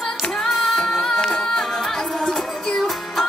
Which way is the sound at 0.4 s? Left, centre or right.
Centre.